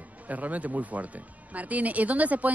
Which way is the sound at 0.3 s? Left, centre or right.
Right.